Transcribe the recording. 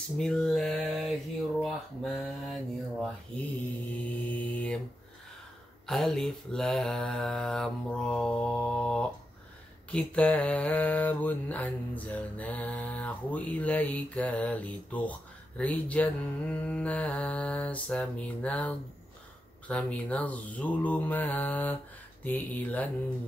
Bismillahirrahmanirrahim. Alif Lam Ra. Kitabun anzalnahu ilaika litukhrijan nasa minaz zulumati ilan.